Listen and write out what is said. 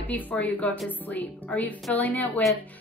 Before you go to sleep? Are you filling it with